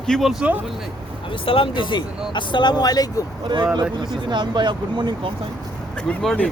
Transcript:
কি বলছো? আমি সালাম দিছি, আসসালামু আলাইকুম। আরে এগুলো বুঝি টুঝি না আমি ভাই। গুড মর্নিং কম। Good morning.